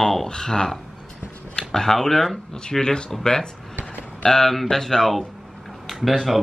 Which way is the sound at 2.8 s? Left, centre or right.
Left.